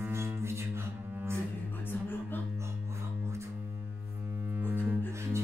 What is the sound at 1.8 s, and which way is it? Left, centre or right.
Music, left.